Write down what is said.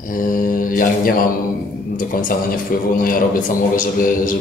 Ja nie mam do końca na nie wpływu, no ja robię co mogę, żeby